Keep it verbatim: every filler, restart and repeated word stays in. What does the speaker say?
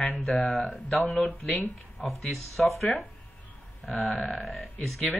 And the download link of this software uh, is given.